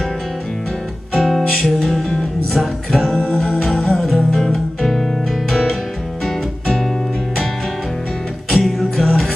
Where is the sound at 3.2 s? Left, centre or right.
Centre.